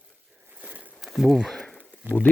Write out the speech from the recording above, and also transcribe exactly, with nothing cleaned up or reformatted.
Був будинок.